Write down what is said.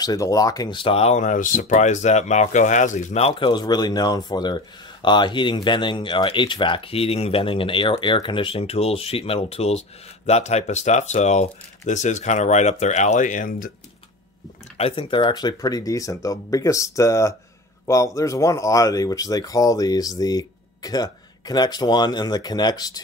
The locking style, and I was surprised that Malco has these. Malco is really known for their heating, venting, HVAC, heating, venting, and air conditioning tools, sheet metal tools, that type of stuff. So this is kind of right up their alley, and I think they're actually pretty decent. The biggest, well, there's one oddity, which they call these the Conext 1 and the Conext